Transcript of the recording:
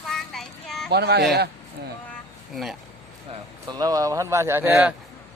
วางไหนเทีย บอลมาเลยนะ เนี่ย สนแล้วว่าท่านว่าเสียแท้